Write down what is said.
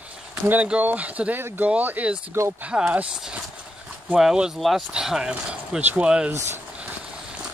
I'm gonna go, today the goal is to go past where I was last time, which was